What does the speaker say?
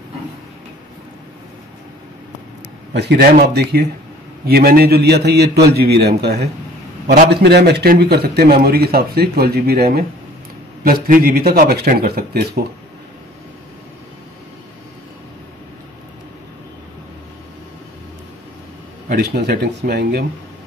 और इसकी रैम आप देखिए, ये मैंने जो लिया था ये 12 GB RAM का है, और आप इसमें रैम एक्सटेंड भी कर सकते हैं मेमोरी के हिसाब से। 12 GB RAM है, प्लस 3 GB तक आप एक्सटेंड कर सकते हैं इसको। एडिशनल सेटिंग्स में आएंगे हम।